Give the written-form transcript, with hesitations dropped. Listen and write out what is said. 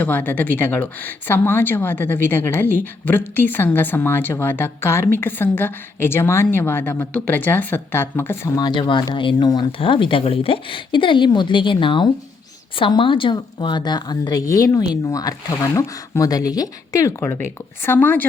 ಸಮಾಜವಾದದ ವಿಧಗಳು. ಸಮಾಜವಾದದ ವಿಧಗಳಲ್ಲಿ ವೃತ್ತಿ ಸಂಘ ಸಮಾಜವಾದ, ಕಾರ್ಮಿಕ ಸಂಘ ಯಜಮಾನ್ಯವಾದ ಮತ್ತು ಪ್ರಜಾಸತ್ತಾತ್ಮಕ ಸಮಾಜವಾದ ಎನ್ನುವಂತಹ ವಿಧಗಳಿದೆ. ಇದರಲ್ಲಿ ಮೊದಲಿಗೆ ನಾವು ಸಮಾಜವಾದ ಅಂದರೆ ಏನು ಎನ್ನುವ ಅರ್ಥವನ್ನು ಮೊದಲಿಗೆ ತಿಳ್ಕೊಳ್ಬೇಕು. ಸಮಾಜ.